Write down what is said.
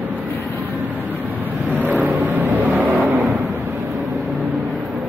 (no speech)